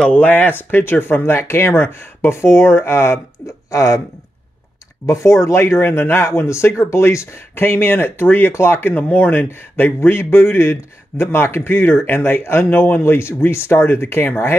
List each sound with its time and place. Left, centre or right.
0.1 s speech: left
5.0 s speech: left